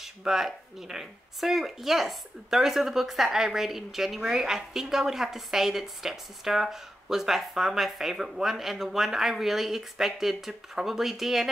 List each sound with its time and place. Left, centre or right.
0.0 s speech: centre